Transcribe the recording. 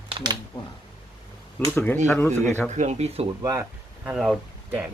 งงกว่า รู้สึกไงท่านรู้สึกไงครับ เครื่องพิสูจน์ว่าถ้าเราแจก